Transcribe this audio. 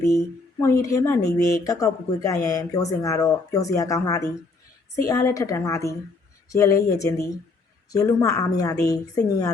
ပြီးမှောင်ရီထဲမှနေ၍ကောက်ကောက်ကွေးကွေးကရန်ပြောစဉ်ကတော့ပျော်စရာကောင်းလှသည်။စိတ်အားလည်းထက်သန်လှသည်။ရယ်လည်းရယ်ချင်သည်။ရယ်လို့မှအားမရသေးစိတ်ညစ်ရ။